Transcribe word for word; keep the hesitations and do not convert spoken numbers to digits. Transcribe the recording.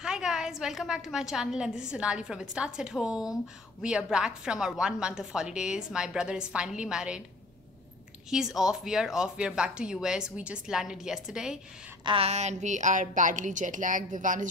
Hi guys, welcome back to my channel, and this is Sonali from It Starts at Home. We are back from our one month of holidays. My brother is finally married. He's off, we are off, we are back to U S. We just landed yesterday and we are badly jet lagged. Vivan is